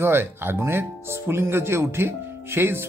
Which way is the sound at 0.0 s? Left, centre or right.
Right.